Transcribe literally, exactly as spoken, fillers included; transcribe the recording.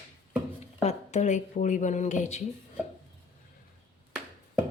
पातळ एक पोळी बनवून घ्यायची.